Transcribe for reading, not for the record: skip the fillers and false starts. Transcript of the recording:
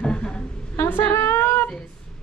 Ang sarap!